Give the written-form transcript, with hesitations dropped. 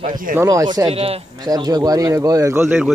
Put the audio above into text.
No, è Sergio. Sergio Guarino, il gol del.